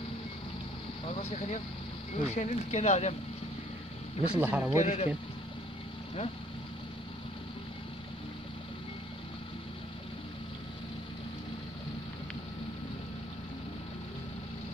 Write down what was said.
Aṭas i xliɣ. Uccanen fkan aɛlam. Mmi-s n leḥram, wa d-fkan. Ha?